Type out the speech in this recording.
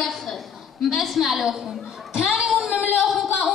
ܡܒܣܡܐ ܠܘܟܘܢ. ܬܢܝܡܘܢ ܡܡܠܘܟܘܢ ܩܐ